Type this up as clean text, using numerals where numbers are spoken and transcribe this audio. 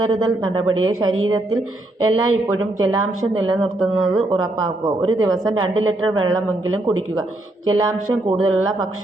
മുൻകരുതൽ നടപടിയായി ശരീരത്തിൽ എല്ലായ്പ്പോഴും ജലാംശം നിലനിർത്തുന്നത് ഉറപ്പാക്കുക. ഒരു ദിവസം 2 ലിറ്റർ വെള്ളമെങ്കിലും കുടിക്കുക. ജലാംശം കൂടുതലുള്ള.